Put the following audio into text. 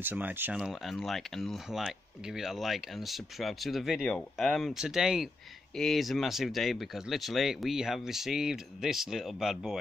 To my channel and like, give it a like and subscribe to the video. Today is a massive day because literally we have received this little bad boy.